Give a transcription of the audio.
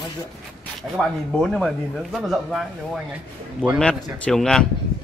Đấy, các bạn nhìn 4 nhưng mà nhìn nó rất là rộng rãi đúng không anh ấy? 4 mét chiều ngang.